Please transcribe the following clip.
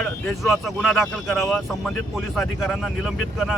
देशद्रोहाचा गुन्हा दाखल करावा, संबंधित पोलीस अधिकाऱ्यांना निलंबित.